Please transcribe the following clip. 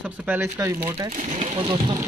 सबसे पहले इसका रिमोट है और दोस्तों।